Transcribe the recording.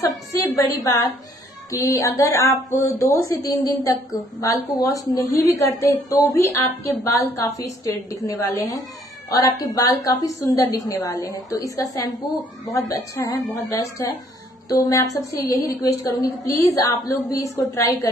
सबसे बड़ी बात कि अगर आप 2 से 3 दिन तक बाल को वॉश नहीं भी करते तो भी आपके बाल काफी स्ट्रेट दिखने वाले हैं और आपके बाल काफी सुंदर दिखने वाले हैं। तो इसका शैम्पू बहुत अच्छा है, बहुत बेस्ट है। तो मैं आप सबसे यही रिक्वेस्ट करूंगी कि प्लीज आप लोग भी इसको ट्राई करें।